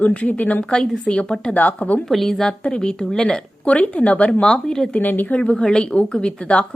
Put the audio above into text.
இன்றைய தினம் கைது செய்யப்பட்டதாகவும் போலீசார் தெரிவித்துள்ளனர். குறித்த நபர் மாவீரர் தின நிகழ்வுகளை ஊக்குவித்ததாக